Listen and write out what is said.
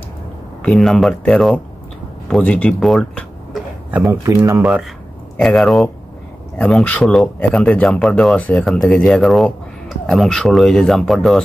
Pin number 13 positive volt এবং pin number 11 এবং 16, এখান থেকে জাম্পার দেওয়া আছে, এখান থেকে যে 11 এবং 16 এই যে জাম্পার দেওয়া আছে।